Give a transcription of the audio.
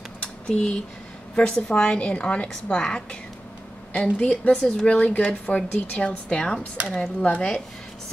The VersaFine in Onyx Black. And this is really good for detailed stamps, and I love it.